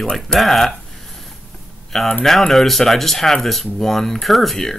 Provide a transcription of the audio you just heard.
Like that. Now notice that I just have this one curve here.